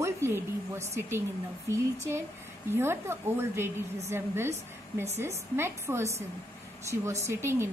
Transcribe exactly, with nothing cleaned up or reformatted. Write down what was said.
Old lady was sitting in a wheelchair. Here the old lady resembles Missus Macpherson. She was sitting in